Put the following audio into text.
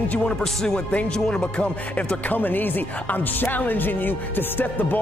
You want to pursue and things you want to become, if they're coming easy, I'm challenging you to set the bar.